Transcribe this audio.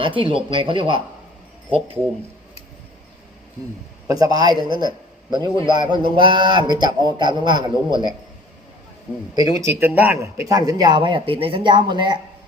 ที่หลบไงเขาเรียกว่า ภพภูมิ มันสบายตรงนั้นน่ะ มันไม่วุ่นวายเพราะมันว่างๆไปจับเอาอาการว่างๆอะหลงหมดแหละ ไปดูจิตจนว่างอะไปสร้างสัญญาไว้อะติดในสัญญาหมดแหละ